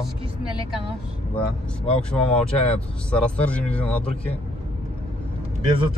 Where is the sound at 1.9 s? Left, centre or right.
Centre.